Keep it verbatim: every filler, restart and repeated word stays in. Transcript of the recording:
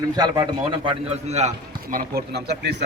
నిమిషాల పాటు మౌనం పాటించవలసిందిగా మనం కోరుతున్నాం sir. Please sir.